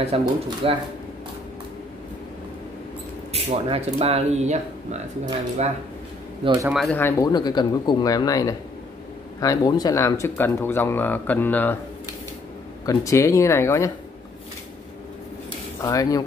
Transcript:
240 g. Ngọn 2.3 ly nhá, mã thứ 23. Rồi sang mã thứ 24 là cái cần cuối cùng ngày hôm nay này. 24 sẽ làm chiếc cần thuộc dòng cần chế như thế này các bác nhé. Đấy, nhưng.